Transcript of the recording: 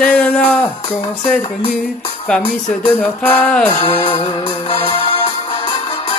C'est là qu'on s'est connus parmi ceux de notre âge.